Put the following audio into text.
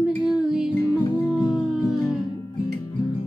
Million more.